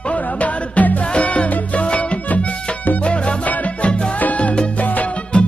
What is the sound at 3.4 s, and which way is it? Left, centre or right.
Music, left.